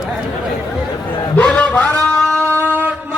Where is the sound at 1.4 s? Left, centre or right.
Centre.